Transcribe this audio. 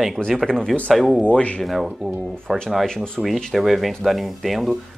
Inclusive, pra quem não viu, saiu hoje, né, o Fortnite no Switch, teve o evento da Nintendo.